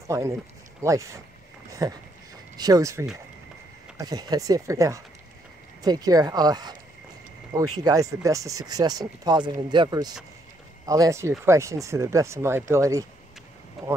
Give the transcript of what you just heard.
Klein and life shows for you. Okay, that's it for now. Take care. I wish you guys the best of success and positive endeavors. I'll answer your questions to the best of my ability.